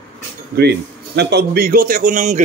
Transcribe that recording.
Green. Nagpabigote ako ng green.